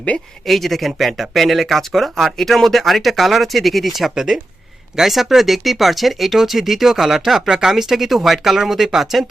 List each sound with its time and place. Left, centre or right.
0.4 s speech: centre
4.1 s speech: centre